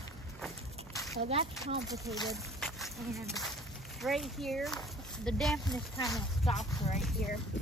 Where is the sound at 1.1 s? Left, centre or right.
Right.